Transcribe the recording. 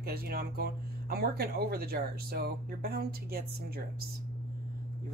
Because, you know, I'm working over the jars, so you're bound to get some drips. You